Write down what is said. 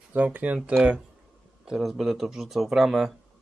Zamknięte. Teraz będę to wrzucał w ramę.